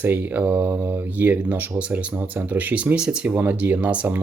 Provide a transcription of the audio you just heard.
Цей є від нашого сервісного центру 6 місяців. Вона діє на сам.